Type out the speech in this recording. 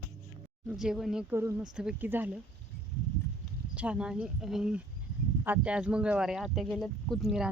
जेवण हे करून मस्तपैकी झालं छान. आणि आत्या आज मंगळवार आहे, आत्या गेल्यात कोथमीर.